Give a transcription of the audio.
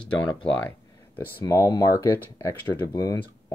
Don't apply. The small market extra doubloons.